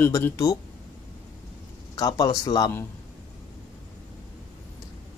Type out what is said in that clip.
Bentuk kapal selam.